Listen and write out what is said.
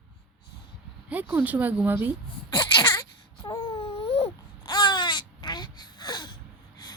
হ্যাঁ, কোন সময় ঘুমাবি?